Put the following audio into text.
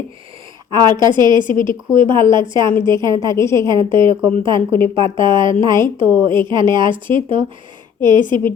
আমার কাছে এই রেসিপিটি খুবই ভালো লাগছে। আমি যেখানে থাকি সেখানে তো এরকম থানকুনি পাতা নাই, তো এখানে আসছি, তো এই রেসিপি।